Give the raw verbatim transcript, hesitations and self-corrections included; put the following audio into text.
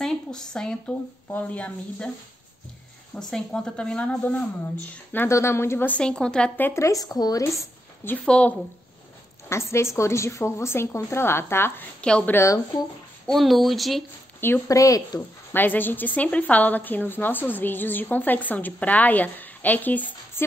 cem por cento poliamida. Você encontra também lá na Dona Mundi. Na Dona Mundi você encontra até três cores de forro. As três cores de forro você encontra lá, tá? Que é o branco, o nude e o preto. Mas a gente sempre fala aqui nos nossos vídeos de confecção de praia, é que se